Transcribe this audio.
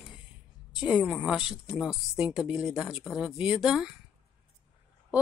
Tia Ilma Rocha, do canal Sustentabilidade para a Vida.